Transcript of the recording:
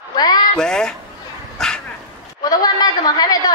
喂。喂。我的外卖怎么还没到？